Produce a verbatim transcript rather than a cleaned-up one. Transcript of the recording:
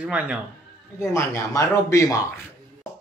Ci mangiamo? Che mangiamo? Ma roba di mare.